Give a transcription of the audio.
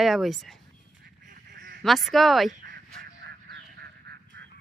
বইছে। মাছ কই?